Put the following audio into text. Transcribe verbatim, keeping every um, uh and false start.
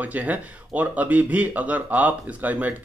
बचे हैं। और अभी भी अगर आप स्काईमेट।